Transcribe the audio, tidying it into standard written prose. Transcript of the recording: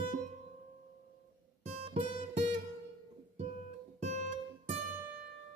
(no speech)